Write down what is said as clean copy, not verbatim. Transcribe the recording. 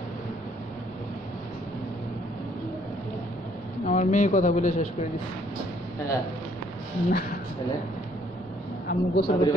আমার মেয়ে কথা বলে শেষ করে দিচ্ছে। হ্যাঁ। আম্মু গোসল করতে।